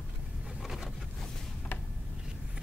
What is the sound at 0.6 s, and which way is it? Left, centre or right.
Boat, centre.